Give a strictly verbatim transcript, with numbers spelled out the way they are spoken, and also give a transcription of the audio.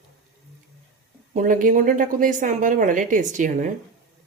മുള്ളങ്കിയും കൊണ്ടുണ്ടാക്കുന്ന ഈ സാമ്പാർ വളരെ ടേസ്റ്റിയാണ്.